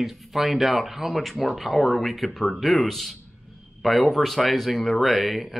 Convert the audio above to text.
Find out how much more power we could produce by oversizing the array.